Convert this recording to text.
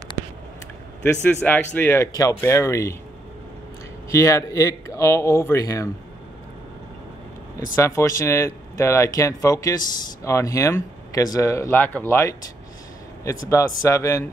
This is actually a Kelberi. He had ick all over him. It's unfortunate that I can't focus on him because of lack of light. It's about 7.